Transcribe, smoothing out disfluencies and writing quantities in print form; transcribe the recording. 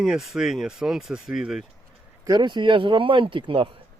Синє, синє, сонце світить. Короче, я ж романтик нах.